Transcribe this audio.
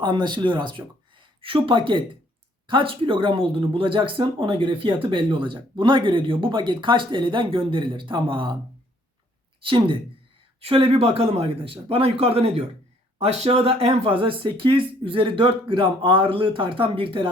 Anlaşılıyor az çok. Şu paket kaç kilogram olduğunu bulacaksın. Ona göre fiyatı belli olacak. Buna göre diyor bu paket kaç TL'den gönderilir. Tamam. Şimdi şöyle bir bakalım arkadaşlar. Bana yukarıda ne diyor? Aşağıda en fazla 8 üzeri 4 gram ağırlığı tartan bir terazi.